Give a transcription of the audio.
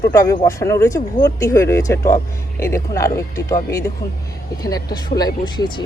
টবে বসানো রয়েছে, ভর্তি হয়ে রয়েছে টব। এই দেখুন আরও একটি টব, এই দেখুন এখানে একটা শোলায় বসিয়েছি।